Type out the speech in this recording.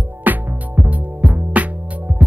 (no speech)